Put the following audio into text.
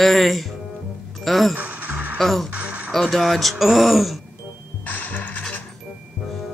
Hey. Oh. Oh. Oh, dodge. Oh.